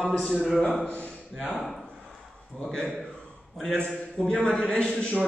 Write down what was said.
Ein bisschen höher. Ja, okay. Und jetzt probier mal die rechte Schulter.